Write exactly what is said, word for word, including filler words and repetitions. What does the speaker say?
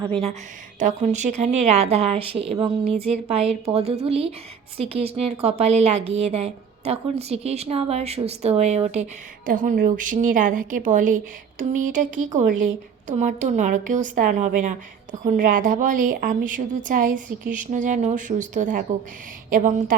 হবে না। তখন সেখানে রাধা আসে এবং নিজের পায়ের পদধূলি শ্রীকৃষ্ণের কপালে লাগিয়ে দেয়। তখন শ্রীকৃষ্ণ আবার সুস্থ হয়ে ওঠে। তখন রুক্মিণী রাধাকে বলে, তুমি এটা কি করলে? তোমার তো নরকেও স্থান হবে না। তখন রাধা বলে, আমি শুধু চাই শ্রীকৃষ্ণ যেন সুস্থ থাকুক এবং।